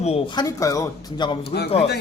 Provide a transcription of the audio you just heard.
뭐 하니까요, 등장하면서. 그러니까 굉장히.